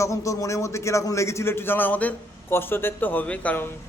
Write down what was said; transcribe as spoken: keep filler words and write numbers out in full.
তখন তোর মনের মধ্যে কিরকম লেগেছিল একটু জানা আমাদের। কষ্ট তো একটু হবে, কারণ।